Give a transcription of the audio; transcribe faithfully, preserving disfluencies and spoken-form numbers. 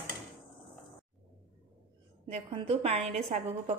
ଦେଖନ୍ତୁ, ପାଣିରେ ଶାଗକୁ।